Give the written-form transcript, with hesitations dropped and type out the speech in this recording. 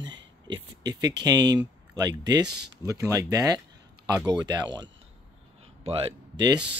If it came like this, looking like that, I'll go with that one. But this